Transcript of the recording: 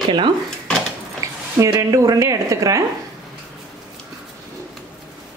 இது ரெண்டு உருண்டையாக எடுத்துக்கிறேன்.